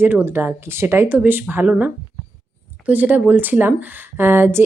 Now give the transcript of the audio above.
রোদটা আর কি, সেটাই তো বেশ ভালো না। তো যেটা বলছিলাম যে।